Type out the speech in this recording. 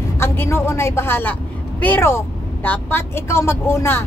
Ang Ginoo na'y bahala. Pero dapat ikaw mag-una.